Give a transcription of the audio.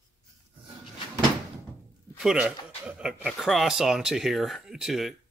Put a cross onto here to